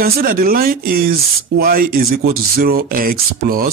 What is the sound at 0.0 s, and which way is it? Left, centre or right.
Speech, right.